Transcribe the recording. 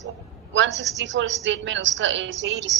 164 statement उसका ऐसे ही।